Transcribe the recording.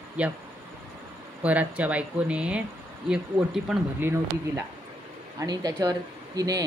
या फराजच्या बायकोने एक ओटी पण भरली नव्हती तिला आणि त्याच्यावर तिने.